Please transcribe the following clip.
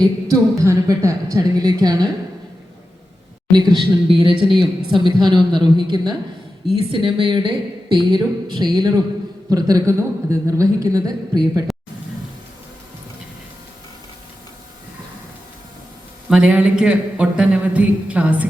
ഏറ്റവും പ്രധാനപ്പെട്ട ചടങ്ങിലേക്കാണ്. ഉണ്ണികൃഷ്ണൻ ബി രചനയും സംവിധാനവും നിർവഹിക്കുന്ന ഈ സിനിമയുടെ പേരും ട്രെയിലറും പുറത്തിറക്കുന്നു. അത് നിർവഹിക്കുന്നത് പ്രിയപ്പെട്ട മലയാളിക്ക് ഒട്ടനവധി ക്ലാസിക്.